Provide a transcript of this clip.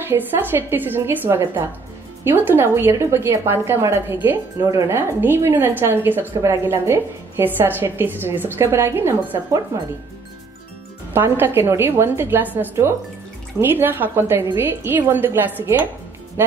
ಎಸ್.ಆರ್. ಶೆಟ್ಟಿ ಕಿಚನ್ಗೆ ಸ್ವಾಗತ. ಇವತ್ತು ನಾವು ಎರಡು ಬಗೆಯ ಪಾನಕ ಮಾಡೋದು ಹೇಗೆ ನೋಡೋಣ. ನೀವೇನು ನನ್ನ ಚಾನಲ್ಗೆ ಸಬ್ಸ್ಕ್ರೈಬರ್ ಆಗಿಲ್ಲ ಅಂದ್ರೆ ಎಸ್.ಆರ್. ಶೆಟ್ಟಿ ಕಿಚನ್ಗೆ ಸಬ್ಸ್ಕ್ರೈಬರ್ ಆಗಿ ನಮಗೆ ಸಪೋರ್ಟ್ ಮಾಡಿ. ಪಾನಕಕ್ಕೆ ನೋಡಿ ಒಂದು ಗ್ಲಾಸ್ನಷ್ಟು ನೀರನ್ನ ಹಾಕೊಂತ ಇದೀವಿ. ಈ ಒಂದು ಗ್ಲಾಸ್ಗೆ